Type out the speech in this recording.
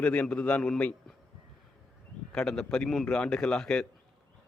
என்பதுதான் உண்மை. கடந்த 13 ஆண்டுகளாக.